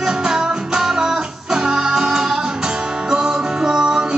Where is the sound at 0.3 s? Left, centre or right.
Centre.